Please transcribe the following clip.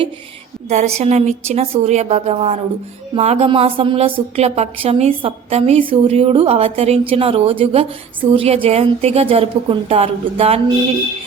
దర్శనమిచ్చిన సూర్యభగవానుడు. మాఘమాసంలో శుక్ల పక్షమి సప్తమి సూర్యుడు అవతరించిన రోజుగా సూర్య జయంతిగా జరుపుకుంటారు. దాన్ని.